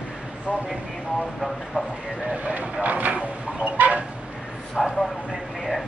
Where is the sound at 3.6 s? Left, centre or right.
Right.